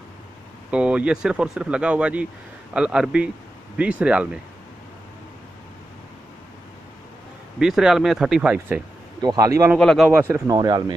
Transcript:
तो ये सिर्फ़ और सिर्फ लगा हुआ है जी अल अरबी 20 रियाल में, 20 रियाल में 35 से। तो हाली वालों का लगा हुआ सिर्फ 9 रियाल में।